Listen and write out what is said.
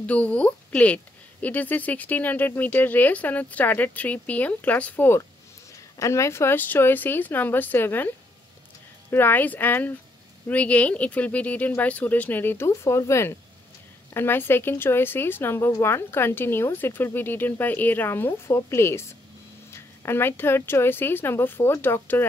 Duvu Plate. It is the 1600 meter race and it started at 3 p.m. class 4. And my first choice is number 7, Rise and Regain. It will be ridden by Suraj Narredu for win. And my second choice is number 1, Continues. It will be ridden by A. Ramu for place. And my third choice is number 4, Dr.